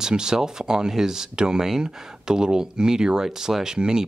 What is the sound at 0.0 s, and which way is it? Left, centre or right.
Speech, right.